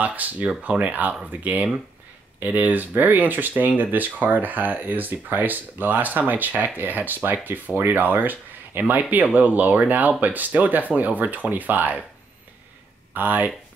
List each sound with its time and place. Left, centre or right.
0.0 s speech: right
13.1 s speech: right